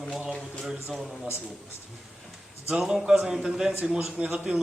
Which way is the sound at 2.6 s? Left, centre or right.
Centre.